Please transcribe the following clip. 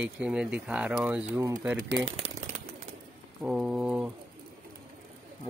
देखिए मैं दिखा रहा हूँ जूम करके। वो।